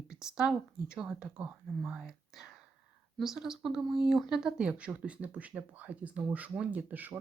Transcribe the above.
Підставок, нічого такого немає. Ну, зараз будемо її оглядати, якщо хтось не почне по хаті знову швондіти.